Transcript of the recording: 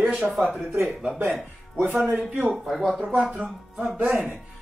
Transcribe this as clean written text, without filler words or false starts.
Riesci a fare 3-3, va bene. Vuoi farne di più? Fai 4-4? Va bene.